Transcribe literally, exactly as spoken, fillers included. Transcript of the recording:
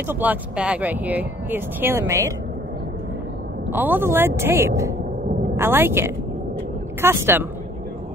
Michael Block's bag right here. He is tailor-made. All the lead tape. I like it. Custom.